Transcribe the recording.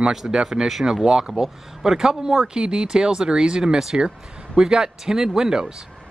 Much the definition of walkable, but a couple more key details that are easy to miss here. We've got tinted windows.